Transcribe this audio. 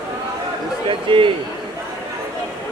Nusrat ji.